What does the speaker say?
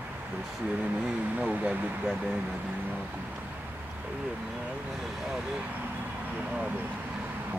But shit, in the end, you know we gotta get the goddamn royalties. Oh yeah, man. I remember all that. Getting all that.